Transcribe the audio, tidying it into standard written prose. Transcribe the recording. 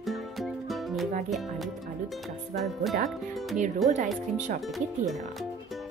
මේ වගේ අලුත් අලුත් රසවල් ගොඩක් මේ rolled ice cream shop එකේ තියෙනවා.